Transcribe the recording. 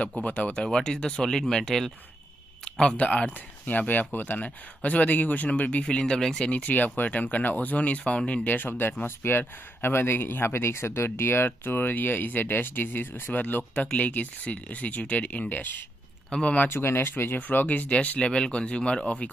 सबको पता होता है। What is the solid metal of the earth, यहाँ पे आपको बताना है। उसके बाद देखिए question number B, fill in the blanks any three आपको अटेम्प्ट करना। Ozone is found in dash of the atmosphere. अब देखिए यहाँ पे देख सकते हो diphtheria is a dash disease. उसके बाद Loktak lake is situated in dash. हम आ चुके हैं नेक्स्ट पेज में। Frog is dash level consumer of।